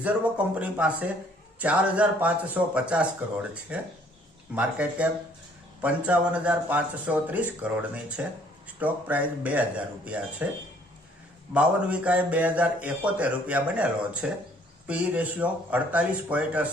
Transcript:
Reserve company પાસે 4550 કરોડ છે. Market cap 55,530 કરોડની છે. સ્ટોક પ્રાઇસ 2000 રૂપિયા છે. 52 વીક હાઈ 2071 રૂપિયા બનેલો છે. પી રેશિયો 48.